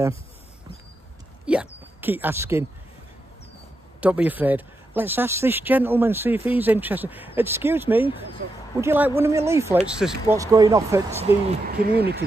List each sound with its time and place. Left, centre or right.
1.4 s speech: centre
4.0 s speech: centre
11.4 s speech: right